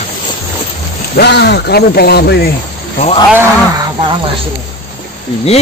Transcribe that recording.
Nah, kamu bawa apa ini? Bawa apa? Panas ini. Ini.